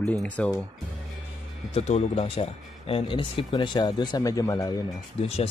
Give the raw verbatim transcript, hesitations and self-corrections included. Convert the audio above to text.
So, natutulog lang siya. And in-skip ko na siya dun sa medyo malayo na. Dun siya.